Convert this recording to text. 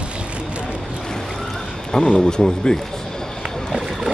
I don't know which one's biggest.